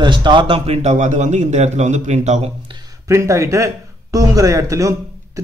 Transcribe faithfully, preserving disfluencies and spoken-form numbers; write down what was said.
Star தான் print ஆகும். அது வந்து இந்த இடத்துல வந்து பிரிண்ட் ஆகும். பிரிண்ட் ஆகிட்டு டூங்கிற இடத்துலையும்.